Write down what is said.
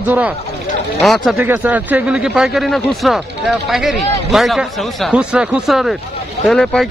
জোড়া। আচ্ছা ঠিক আছে। আচ্ছা, এগুলি কি পাইকারি না খুচরা? পাইকারি। খুচরা, খুচরা রেট। তাহলে।